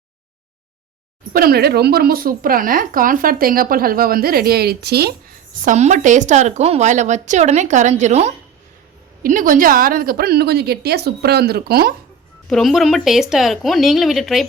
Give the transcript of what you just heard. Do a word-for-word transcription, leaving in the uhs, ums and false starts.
இப்போ நம்மளோட ரொம்ப ரொம்ப சூப்பரான கார்ன்ஃப்ளவர் தேங்காய் பால் ஹல்வா வந்து ரெடி ஆயிடுச்சு. செம்ம டேஸ்ட்டாக இருக்கும். வாயில் வச்ச உடனே கரைஞ்சிரும். இன்னும் கொஞ்சம் ஆறுனதுக்கப்புறம் இன்னும் கொஞ்சம் கெட்டியாக சூப்பராக வந்திருக்கும். இப்போ ரொம்ப ரொம்ப டேஸ்ட்டாக இருக்கும். நீங்களும் வீட்டில் ட்ரை.